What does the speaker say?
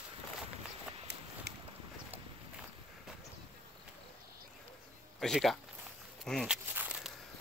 美味しいか？うん。